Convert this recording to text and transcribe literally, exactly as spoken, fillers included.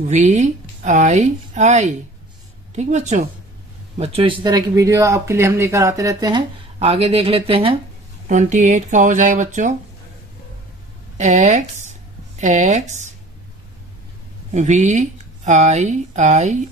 V I I. ठीक बच्चों, बच्चों इसी तरह की वीडियो आपके लिए हम लेकर आते रहते हैं। आगे देख लेते हैं, अट्ठाईस का हो जाएगा बच्चों X X V I I।